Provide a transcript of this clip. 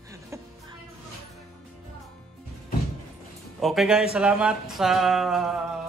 Okay guys, salamat sa